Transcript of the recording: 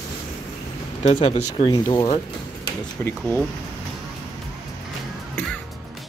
It does have a screen door. That's pretty cool.